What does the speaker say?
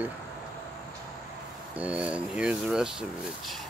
And here's the rest of it.